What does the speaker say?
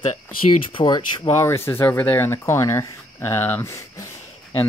The huge porch. Walrus is over there in the corner. And